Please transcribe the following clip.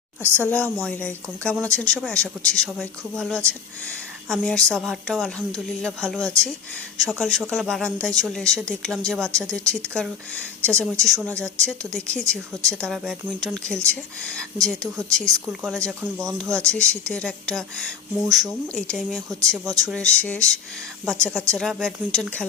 আসসালামু আলাইকুম, কেমন আছেন সবাই? আশা করছি সবাই খুব ভালো আছেন। আমি আর সাভারটাও আলহামদুলিল্লাহ ভালো আছি। সকাল সকাল বারান্দায় চলে এসে দেখলাম যে বাচ্চাদের চিৎকার চেঁচামেচি শোনা যাচ্ছে। তো দেখি যে হচ্ছে তারা ব্যাডমিন্টন খেলছে। যেহেতু হচ্ছে স্কুল কলেজ এখন বন্ধ আছে, শীতের একটা মৌসুম, এই টাইমে হচ্ছে বছরের শেষ, বাচ্চা কাচ্চারা ব্যাডমিন্টন খেলা।